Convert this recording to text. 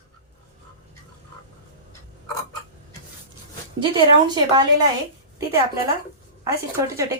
जिथे round shape आलेला आहे तिथे आपल्याला असे छोटे छोटे.